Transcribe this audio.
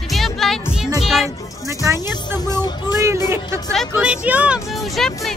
Две блондинки. Наконец-то мы уплыли. Мы плывем, мы уже плывем.